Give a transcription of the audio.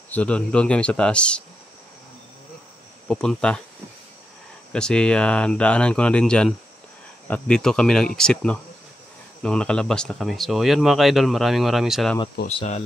So doon kami sa taas pupunta. Kasi daanan ko na din dyan. At dito kami nag-exit, no, nung nakalabas na kami. So yan mga ka-idol, maraming maraming salamat po sa